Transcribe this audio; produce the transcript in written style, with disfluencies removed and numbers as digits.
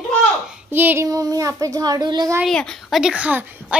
ये रही मम्मी यहाँ पे झाड़ू लगा रही है और दिखा। और।